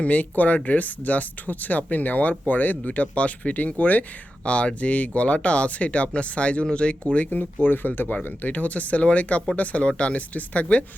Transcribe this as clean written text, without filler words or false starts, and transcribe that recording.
Make করা dress, just হচ্ছে আপনি নেওয়ার পরে দুইটা পাশ ফিটিং করে আর যেই গলাটা আছে এটা আপনার সাইজ অনুযায়ী করে কিন্তু পরে ফেলতে পারবেন। তো এটা হচ্ছে সালোয়ারের কাপড়টা, সালোয়ারটা আনস্টিচ থাকবে।